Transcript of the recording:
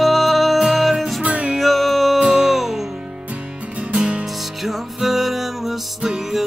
What is real? Discomfort endlessly.